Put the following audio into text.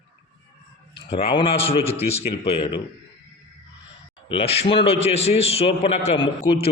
రావణాసురుడు వచ్చి తీసుకెళ్ళిపోయాడు. లక్ష్మణుడు వచ్చేసి శూర్పణఖ ముక్కు.